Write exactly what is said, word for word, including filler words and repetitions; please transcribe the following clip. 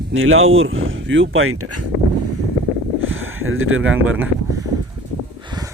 Nilavur view point எழுதிட்டு இருக்காங்க பாருங்க.